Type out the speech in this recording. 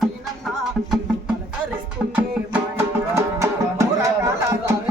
సీనన్న, నిన్ను పలకరిస్తుందే మాయన్న. పోరాటాల.